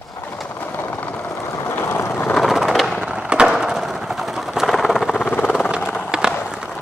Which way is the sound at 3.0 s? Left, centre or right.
Centre.